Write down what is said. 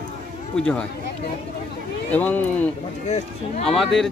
পুজো হয় এবং আমাদের।